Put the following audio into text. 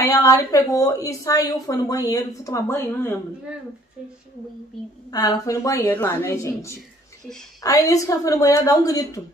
Aí a Lari pegou e saiu, foi no banheiro. Foi tomar banho? Não lembro. Não, foi. Ah, ela foi no banheiro lá, né, gente? Aí nisso que ela foi no banheiro, ela dá um grito.